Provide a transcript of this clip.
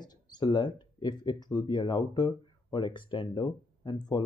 Select if it will be a router or extender and follow.